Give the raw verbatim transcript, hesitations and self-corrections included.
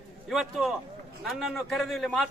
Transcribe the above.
ಇವತ್ತು ನನ್ನನ್ನು ಕರೆದು ಇಲ್ಲಿ ಮಾತು.